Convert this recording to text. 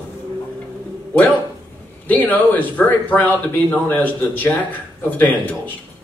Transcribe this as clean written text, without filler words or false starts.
Well, Dino is very proud to be known as the Jack of Daniels.